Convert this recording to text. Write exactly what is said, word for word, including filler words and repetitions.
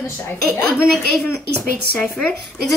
Een cijfer, ja? Ik, ik ben ik even een iets beter cijfer. Dit is